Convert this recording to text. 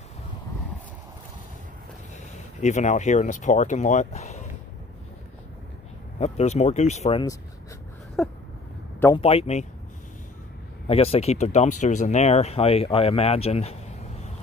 Even out here in this parking lot. Oh, there's more goose friends. Don't bite me. I guess they keep their dumpsters in there, I imagine.